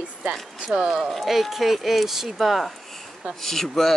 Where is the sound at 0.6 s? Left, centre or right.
Right.